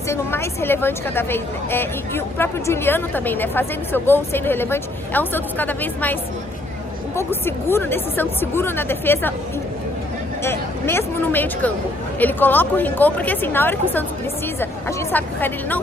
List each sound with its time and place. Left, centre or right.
0.1 s speech: centre
7.2 s speech: centre
10.4 s speech: centre